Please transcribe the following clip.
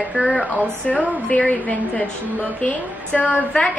Also very vintage looking. So that